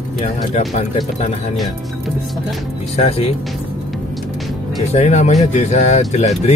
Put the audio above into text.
Yang ada pantai Petanahannya. Bisa sih. Desa ini namanya Desa Jeladri